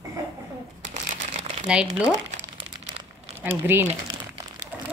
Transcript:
Light blue and green.